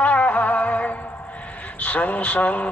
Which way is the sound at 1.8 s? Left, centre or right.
Left.